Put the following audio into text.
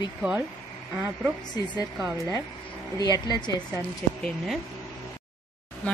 Fevicol, అப்புறம் scissor కావాలి. ఇది ఎట్లా చేస్తాను చెప్పాను.